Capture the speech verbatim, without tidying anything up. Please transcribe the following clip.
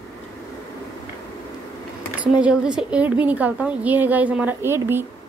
सो मैं जल्दी से एट बी निकालता हूँ। ये है गाइस हमारा एट बी।